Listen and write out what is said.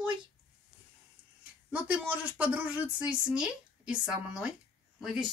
Но ты можешь подружиться и с ней, и со мной. Мы